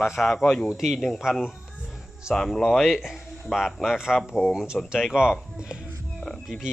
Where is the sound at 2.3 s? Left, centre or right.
Centre.